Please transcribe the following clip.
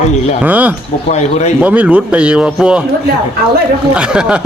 อีกแล้ว ฮะ บ่ปล่อยผู้ใดอีก บ่มีหลุดไปอีกวะปู่ หลุดแล้ว เอาเลยเด้อปู่